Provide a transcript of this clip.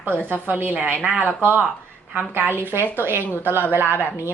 เปิด Safari หลาย ๆ หน้า แล้วก็ทำการ refresh ตัวเองอยู่ตลอดเวลาแบบนี้